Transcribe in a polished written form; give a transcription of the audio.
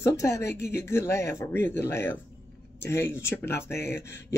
Sometimes they give you a good laugh, a real good laugh. Hey, you're tripping off the ass.